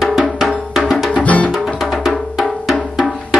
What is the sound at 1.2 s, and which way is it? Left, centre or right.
Music, left.